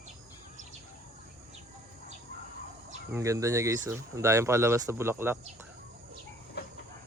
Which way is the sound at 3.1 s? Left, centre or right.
Centre.